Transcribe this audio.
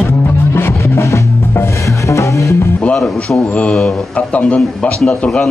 Булар ушул каттамдын башында турган.